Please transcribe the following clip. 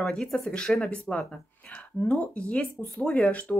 Проводиться совершенно бесплатно. Но есть условия, что